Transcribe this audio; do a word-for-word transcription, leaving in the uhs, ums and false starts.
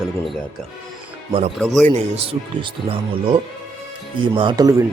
కలుగునుగాక. మన ప్రభు అయిన యేసుక్రీస్తు నామంలో ఈ మాటలు వింటున్న.